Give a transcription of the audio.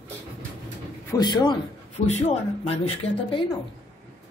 Funciona? Funciona, mas não esquenta bem não.